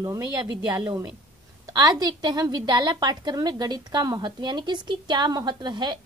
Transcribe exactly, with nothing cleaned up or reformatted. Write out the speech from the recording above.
में या विद्यालयों में। तो आज देखते हैं हम विद्यालय पाठ्यक्रम में गणित का महत्व, यानी कि इसकी क्या महत्व है।